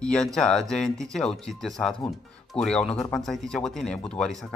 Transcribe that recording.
यांच्या जयंतीचे औचित्य साधून कोरेगाव नगरपंचायतीच्या वतीने बुधवारी सकाळी.